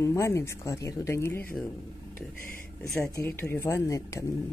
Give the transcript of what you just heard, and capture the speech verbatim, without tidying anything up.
Мамин склад, я туда не лезу, за территорию ванны там.